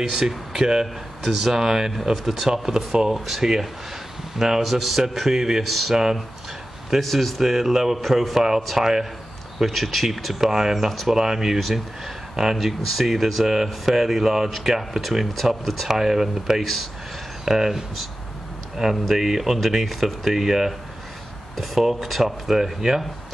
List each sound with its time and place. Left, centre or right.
0.0 s speech: centre
7.0 s speech: centre
8.4 s speech: centre
9.6 s speech: centre
15.9 s speech: centre